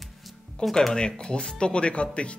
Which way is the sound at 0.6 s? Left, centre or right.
Centre.